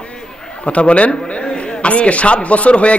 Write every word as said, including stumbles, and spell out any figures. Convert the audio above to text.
কথা বলেন, আজকে সাত বছর হয়ে।